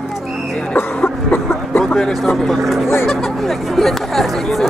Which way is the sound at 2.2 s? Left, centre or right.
Centre.